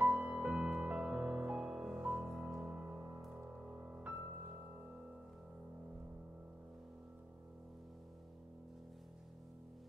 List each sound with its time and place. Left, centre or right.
0.0 s music: centre
2.0 s music: centre